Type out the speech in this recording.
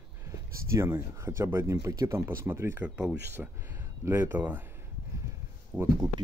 стены хотя бы одним пакетом, посмотреть, как получится. Для этого вот купил.